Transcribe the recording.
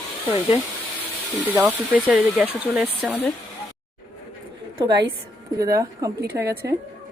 তো এই যে তিনটে জবা ফুল পেয়েছে, আর এই যে গ্যাসও চলে এসছে আমাদের। তো গাইস, পুজো দেওয়া কমপ্লিট হয়ে গেছে।